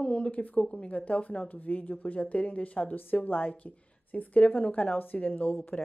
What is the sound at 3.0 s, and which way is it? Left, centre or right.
Speech, left.